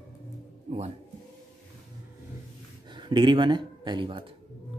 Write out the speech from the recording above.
1, degree 1 है पहली बात।